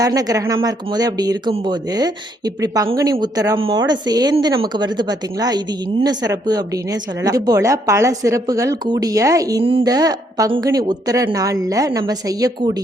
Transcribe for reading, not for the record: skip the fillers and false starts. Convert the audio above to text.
சாதாரண கிரகணமாக இருக்கும்போதே அப்படி இருக்கும்போது இப்படி பங்குனி உத்தரமோட சேர்ந்து நமக்கு வருது பார்த்தீங்களா, இது இன்னும் சிறப்பு அப்படின்னே சொல்லலாம். இது போல் பல சிறப்புகள் கூடிய இந்த பங்குனி உத்தர நாளில் நம்ம செய்யக்கூடிய